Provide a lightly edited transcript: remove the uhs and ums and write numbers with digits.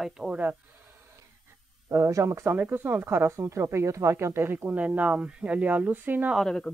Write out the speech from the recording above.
Այդ օրը ժամը 22:48 րոպե 7 վայրկյան տեղի կունենա լիալուսինը, արևը։